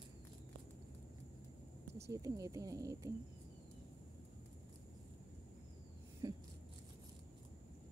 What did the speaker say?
Just eating, eating, and eating.